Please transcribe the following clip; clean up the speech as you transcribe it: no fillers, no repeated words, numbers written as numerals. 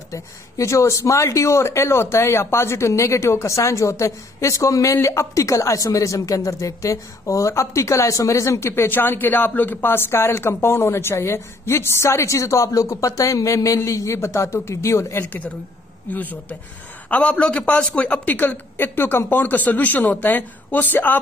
हैं। ये जो स्मॉल डी और एल होता है या पॉजिटिव नेगेटिव का साइन जो होता है, इसको हम mainly optical isomerism के अंदर देखते हैं। और ऑप्टिकल आइसोमेरिज्म की पहचान के लिए आप लोग के पास कायरल कंपाउंड होना चाहिए। ये सारी चीजें तो आप लोग को पता है, मैं मेनली ये बताता हूँ कि डी और एल किधर यूज होते हैं। अब आप लोग के पास कोई optical active compound का सोल्यूशन होता है, उससे आप।